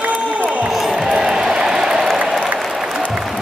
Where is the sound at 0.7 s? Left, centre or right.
Centre.